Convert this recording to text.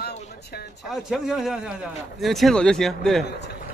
啊，行行行行行行，你牵走就行，对。